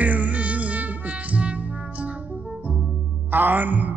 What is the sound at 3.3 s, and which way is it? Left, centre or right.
Music, right.